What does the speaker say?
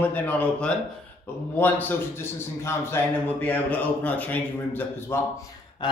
They're not open, but once social distancing calms down, then we'll be able to open our changing rooms up as well.